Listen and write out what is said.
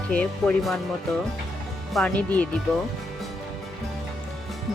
পরিমাণ মতো পানি দিয়ে দিব।